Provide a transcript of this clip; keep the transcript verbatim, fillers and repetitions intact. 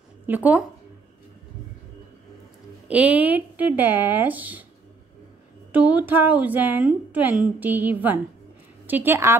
लिखो eight dash two thousand twenty one, ठीक है। आप।